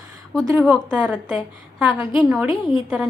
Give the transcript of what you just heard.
ಉದುರಿ ಹೋಗ್ತಾ ಇರುತ್ತೆ. ಹಾಗಾಗಿ ನೋಡಿ, ಈ ಥರ.